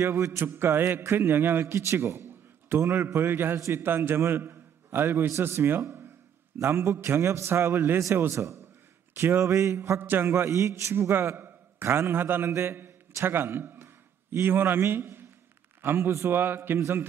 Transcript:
기업의 주가에 큰 영향을 끼치고 돈을 벌게 할 수 있다는 점을 알고 있었으며 남북 경협 사업을 내세워서 기업의 확장과 이익 추구가 가능하다는 데 착안 이호남이 안부수와 김성태.